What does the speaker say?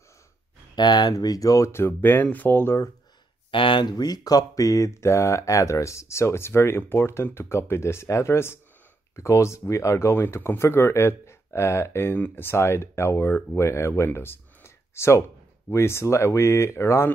and we go to bin folder and we copy the address. So it's very important to copy this address because we are going to configure it inside our Windows. So we run.